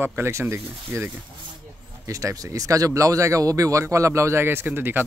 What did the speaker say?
आप कलेक्शन देखिए, ये देखिए इस टाइप से। इसका जो ब्लाउज आएगा वो भी वर्क वाला ब्लाउज आएगा। इसके अंदर दिखाता।